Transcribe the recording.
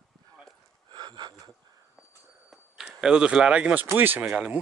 Εδώ το φιλαράκι μας. Πού είσαι, μεγάλε μου;